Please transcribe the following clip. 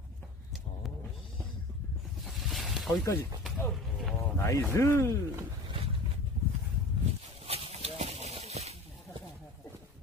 거기까지. Nice.